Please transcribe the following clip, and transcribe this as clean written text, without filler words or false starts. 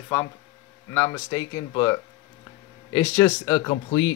if I'm not mistaken, but it's just a complete